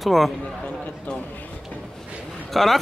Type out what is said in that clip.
Lá. Mecânica é top. Caraca.